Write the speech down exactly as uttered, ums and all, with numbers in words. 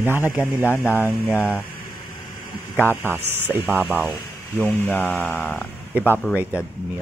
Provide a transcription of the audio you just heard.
Nilalagyan nila ng uh, gatas sa ibabaw, yung uh, evaporated milk.